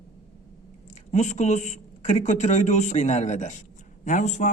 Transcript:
Musculus cricotiroideus inerve eder. Nervus.